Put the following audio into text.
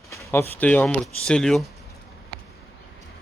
Hafif de yağmur çiseliyor.